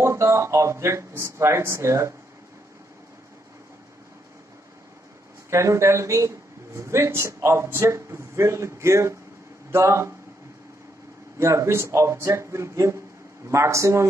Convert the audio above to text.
The object strikes here, can you tell me which object will give the, yeah, which object will give maximum?